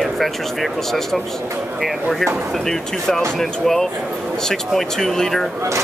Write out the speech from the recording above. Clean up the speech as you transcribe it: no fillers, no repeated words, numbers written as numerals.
At Fentress Vehicle Systems, and we're here with the new 2012 6.2 liter